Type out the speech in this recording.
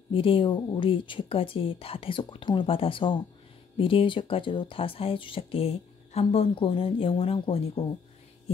미래의 우리 죄까지 다 대속 고통을 받아서 미래의 죄까지도 다 사해 주셨기에 한 번 구원은 영원한 구원이고.